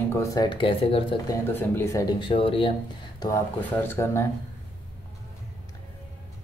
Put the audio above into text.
को सेट कैसे कर सकते हैं, तो simply setting show हो रही है, तो आपको सर्च करना है।